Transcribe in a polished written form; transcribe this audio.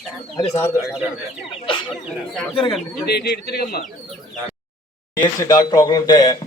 అదే sir. PHC doctor ఒకరు ఉంటే.